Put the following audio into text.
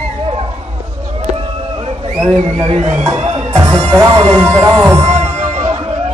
Ya vienen, ya vienen. Los esperamos, los esperamos.